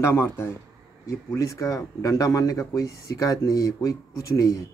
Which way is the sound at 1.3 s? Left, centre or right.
Left.